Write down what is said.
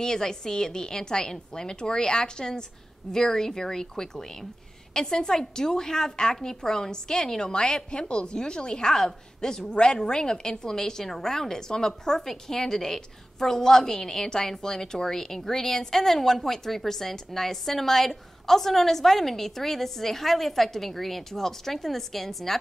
As I see the anti-inflammatory actions very, very quickly. And since I do have acne-prone skin, you know, my pimples usually have this red ring of inflammation around it. So I'm a perfect candidate for loving anti-inflammatory ingredients. And then 1.3% niacinamide, also known as vitamin B3. This is a highly effective ingredient to help strengthen the skin's natural